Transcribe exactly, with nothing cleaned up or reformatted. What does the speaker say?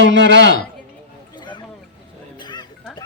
ఉన్నారా?